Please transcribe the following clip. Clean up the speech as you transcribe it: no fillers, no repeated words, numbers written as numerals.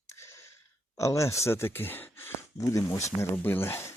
Але все-таки будемо, ось ми робили.